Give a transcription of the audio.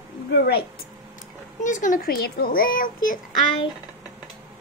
Great. I'm just going to create a little cute eye.